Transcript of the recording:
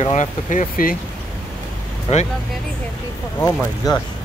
You don't have to pay a fee, right? Very happy for Oh my gosh.